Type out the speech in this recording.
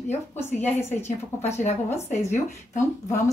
E eu consegui a receitinha para compartilhar com vocês, viu? Então vamos.